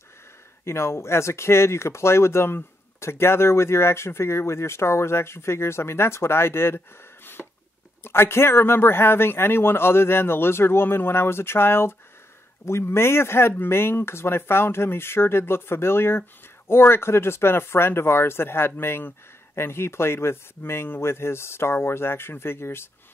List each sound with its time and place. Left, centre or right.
0.7 s speech: left
7.4 s a sound: centre
8.0 s speech: left